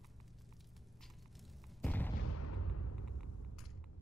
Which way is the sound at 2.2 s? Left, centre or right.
Left.